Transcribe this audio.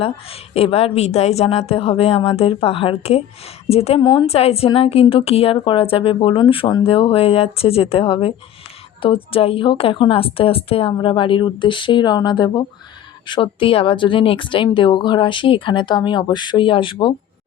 এবার বিদায় জানাতে হবে আমাদের পাহাড়কে। যেতে মন চাইছে না, কিন্তু কী আর করা যাবে বলুন, সন্ধেও হয়ে যাচ্ছে, যেতে হবে। তো যাই হোক, এখন আস্তে আস্তে আমরা বাড়ির উদ্দেশ্যেই রওনা দেব। সত্যি আবার যদি নেক্সট টাইম দেওঘর আসি, এখানে তো আমি অবশ্যই আসবো।